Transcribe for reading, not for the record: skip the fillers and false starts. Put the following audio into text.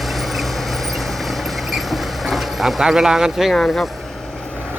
ตามการเวลาการใช้งานครับ